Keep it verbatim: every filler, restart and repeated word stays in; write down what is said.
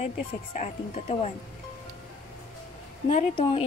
Side effects sa ating katawan. Narito ang